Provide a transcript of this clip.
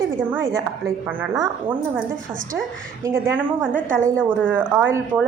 விதமாக இதை அப்ளை பண்ணலாம். ஒன்று வந்து ஃபஸ்ட்டு நீங்கள் தினமும் வந்து தலையில் ஒரு ஆயில் போல்.